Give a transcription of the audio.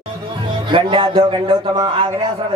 गंडाधो गंडोत्तमा आग्रह।